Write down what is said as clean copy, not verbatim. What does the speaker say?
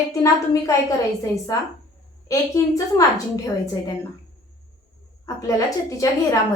व्यक्तींना तुम्ही काय करायचं आहे सा, 1 इंचच मार्जिन ठेवायचं आहे त्यांना आपल्याला छातीच्या घेरामध्ये.